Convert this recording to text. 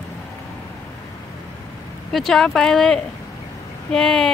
Good job, Violet. Yay.